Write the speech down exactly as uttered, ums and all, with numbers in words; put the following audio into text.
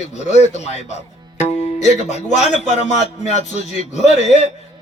घर आहेत मायबाप. एक भगवान परमात्म्याचं जे घर आहे.